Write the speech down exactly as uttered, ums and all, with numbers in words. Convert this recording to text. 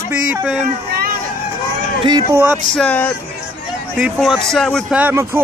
Beeping. People upset. People upset with Pat McCoy.